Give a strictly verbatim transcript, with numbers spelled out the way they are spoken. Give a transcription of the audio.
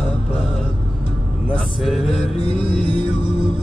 Zapad, na sever i jug.